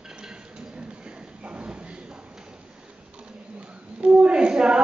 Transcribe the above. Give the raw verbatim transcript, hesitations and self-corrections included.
Pure.